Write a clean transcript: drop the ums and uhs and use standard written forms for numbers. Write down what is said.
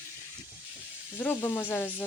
Зробимо зараз.